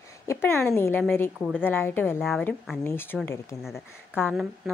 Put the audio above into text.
ഇപ്പോഴാണ് നീലമരി കൂടുതലായിട്ടും എല്ലാവരും അന്വേഷിച്ചുകൊണ്ടിരിക്കുന്നത്. കാരണം.